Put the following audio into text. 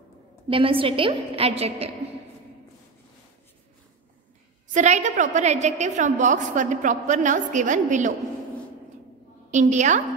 Demonstrative adjective. So write the proper adjective from box for the proper nouns given below. India.